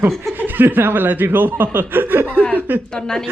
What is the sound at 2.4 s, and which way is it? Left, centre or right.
Speech, left.